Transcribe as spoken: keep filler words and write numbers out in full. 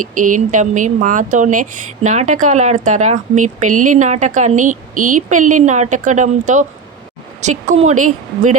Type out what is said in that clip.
ఏంటమ్మి మాతోనే నాటకాలు ఆడతారా? మీ పెళ్లి నాటకాన్ని ఈ పెళ్లి నాటకంతో చిక్కుముడి విడ.